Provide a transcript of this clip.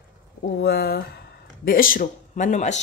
وبقشره منه مقشر.